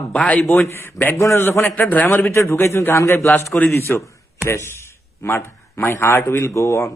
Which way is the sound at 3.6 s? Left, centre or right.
Left.